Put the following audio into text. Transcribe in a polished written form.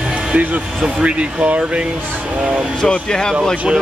These are some 3D carvings. So if you have like, what